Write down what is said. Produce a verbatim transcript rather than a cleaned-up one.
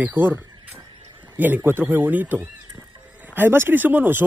Mejor. Y el encuentro fue bonito. Además, ¿quiénes somos nosotros?